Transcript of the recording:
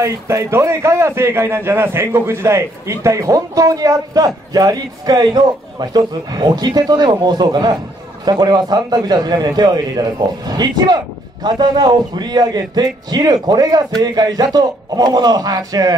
一体どれかが正解なんじゃな。戦国時代、一体本当にあった槍使いの、一つ掟とでも申そうかな。さあ、これは3択じゃ、皆々に手を挙げていただこう。1番、刀を振り上げて切る、これが正解じゃと思うもの、拍手。